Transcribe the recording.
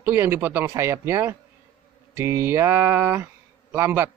Itu yang dipotong sayapnya dia lambat.